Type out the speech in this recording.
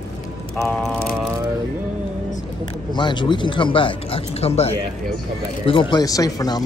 Mind you, we can come back. I can come back. Yeah, we'll come back. We're going to play it safe for now.